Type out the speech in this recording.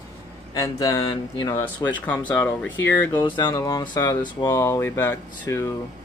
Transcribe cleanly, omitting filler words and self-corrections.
And then, you know, that switch comes out over here, goes down the long side of this wall, all the way back to